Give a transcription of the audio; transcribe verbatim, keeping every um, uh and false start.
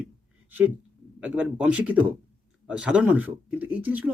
সে একেবারে কম শিক্ষিত হোক, সাধারণ মানুষ হোক, কিন্তু এই জিনিসগুলো।